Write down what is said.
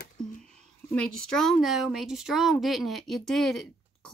Made you strong, though. Made you strong, didn't it? You did. It.